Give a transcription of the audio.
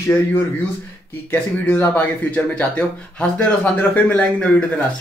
Share your views कि कैसी videos आप आगे फ्यूचर में चाहते हो। हंसते रहो, हंसते रहो, फिर मिलाएंगे नई वीडियो देना।